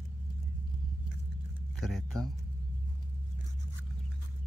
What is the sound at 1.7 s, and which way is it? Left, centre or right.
Speech, centre.